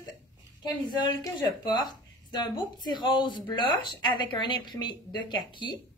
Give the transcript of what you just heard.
Camisole que je porte, c'est un beau petit rose blush avec un imprimé de kaki.